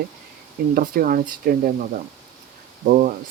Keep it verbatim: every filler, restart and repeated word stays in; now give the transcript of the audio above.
Interest കാണിച്ചിട്ടുണ്ട് എന്നതാണ്. അപ്പോൾ.